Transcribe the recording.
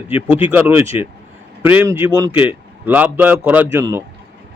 যে প্রতিকার রয়েছে প্রেম জীবনকে লাভদায়ক করার জন্য।